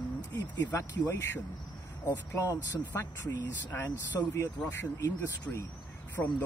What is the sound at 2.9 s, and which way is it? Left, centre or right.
Speech, left.